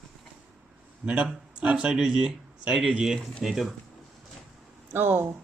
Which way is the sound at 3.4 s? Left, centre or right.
Centre.